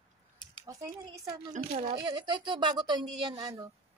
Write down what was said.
O, sa'yo na yung isa. Ang sarap. Ayan, ito, bago to, hindi yan ano.